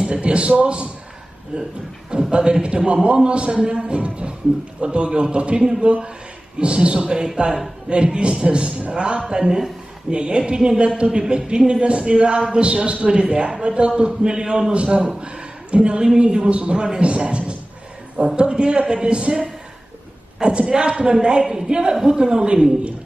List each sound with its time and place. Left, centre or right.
0.1 s a man's voice: right
2.3 s a man's voice: right
10.1 s a man's voice: right